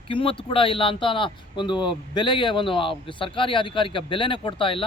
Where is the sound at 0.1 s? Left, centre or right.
Left.